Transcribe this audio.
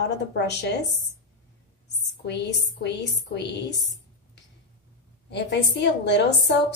Out of the brushes. Squeeze, squeeze, squeeze. If I see a little soap